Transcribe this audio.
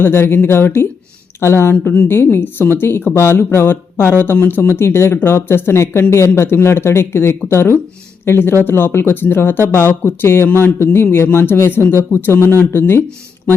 అలా జరిగింది కాబట్టి అలా అంటుంది మీ సుమతి. ఇక బాలు పార్వతమ్మని సుమతి ఇంటి దగ్గర డ్రాప్ చేస్తాను ఎక్కండి అని బతిమలాడతాడు. ఎక్కుతారు. వెళ్ళిన తర్వాత లోపలికి వచ్చిన తర్వాత బావ కూర్చేయమ్మా అంటుంది. మంచం వేసిందిగా కూర్చోమని అంటుంది.